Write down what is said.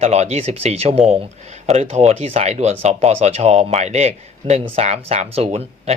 ตลอด 24 ชั่วโมง หรือโทรที่สายด่วนสปสช หมายเลข 1330 นะ